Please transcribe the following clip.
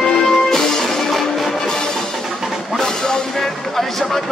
Un aplaudiment a eixa.